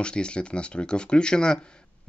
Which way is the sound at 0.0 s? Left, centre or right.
Centre.